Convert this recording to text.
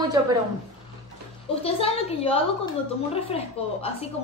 Mucho, pero... ¿Ustedes saben lo que yo hago cuando tomo un refresco? Así como